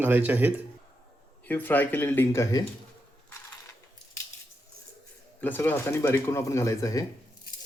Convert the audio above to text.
घालायचे आहेत. हे फ्राय केलेले डिंक आहे. याला सगळं हाताने बारीक करून आपण घालायचं आहे.